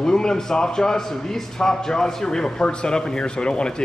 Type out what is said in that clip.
Aluminum soft jaws. So these top jaws here, we have a part set up in here, so I don't want to take